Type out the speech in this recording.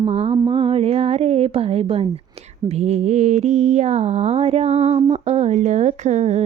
મળ્યા રે ભાઈબંધ ભેરિયા રામ અલખ.